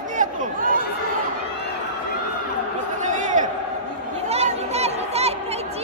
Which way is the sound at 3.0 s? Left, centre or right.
Right.